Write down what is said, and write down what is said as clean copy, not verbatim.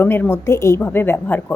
গরমের মধ্যে এইভাবে ব্যবহার করো।